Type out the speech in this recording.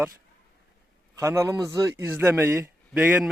Kanalımızı izlemeyi, beğenmeyi.